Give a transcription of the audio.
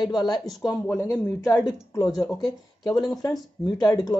वाला है, इसको हम बोलेंगे म्यूटाइड क्लोजर। ओके, क्या बोलेंगे फ्रेंड्स? म्यूटाइड।